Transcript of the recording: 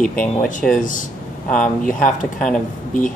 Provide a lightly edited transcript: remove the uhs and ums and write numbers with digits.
Which is you have to kind of be